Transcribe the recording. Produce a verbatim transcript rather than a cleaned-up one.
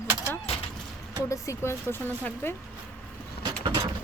পুরোটা সিকোয়েন্স বসানো থাকবে।